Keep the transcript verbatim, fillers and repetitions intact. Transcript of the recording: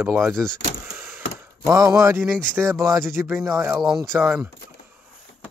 Stabilizers. Well, why do you need stabilizers? You've been at it a long time.